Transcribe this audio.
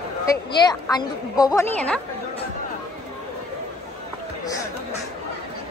ये बोबो नहीं है ना?